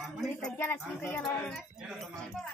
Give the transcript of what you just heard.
इथं गेला की गेला.